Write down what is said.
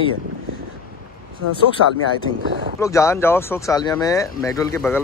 है सुख Salmiya I think. आप लोग जान जाओ सुख सालमिया में मैकडोल के बगल।